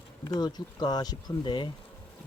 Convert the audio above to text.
넣어줄까 싶은데.